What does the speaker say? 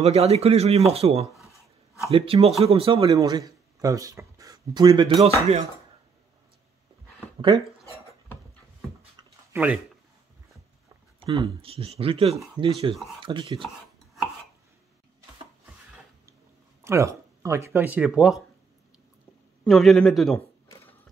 On va garder que les jolis morceaux, hein. Les petits morceaux comme ça, on va les manger. Enfin, vous pouvez les mettre dedans si vous voulez, hein. Ok? Allez. Elles sont juteuses, délicieuses. À tout de suite. Alors, on récupère ici les poires. Et on vient les mettre dedans.